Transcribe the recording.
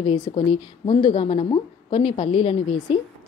వేసుకొని ముందుగా మనము కొన్ని పల్లీలను వేసి.